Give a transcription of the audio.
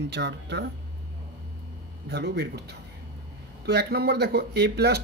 চারটা ভ্যালু বের করতে হবে। তো 1 নম্বর দেখো, এ প্লাস।